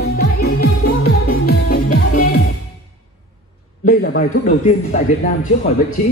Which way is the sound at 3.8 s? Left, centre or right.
Left.